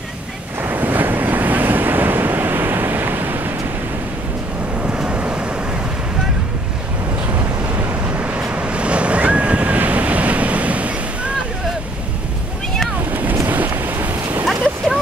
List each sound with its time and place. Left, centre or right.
0.6 s waves: right
4.9 s vehicle: right
8.2 s waves: right
13.1 s boat: right
13.5 s a sound: right
14.4 s a sound: centre